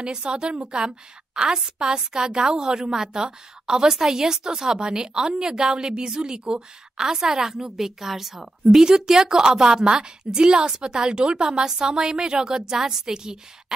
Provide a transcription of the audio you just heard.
सदरमुकाम आसपासका गाउँहरूमा त अवस्था यस्तो छ भने अन्य गाउँले बिजुलीको आशा राख्नु बेकार छ। विद्युतको अभावमा जिल्ला अस्पताल डोल्पामा समयमै रगत जाँचदेखि।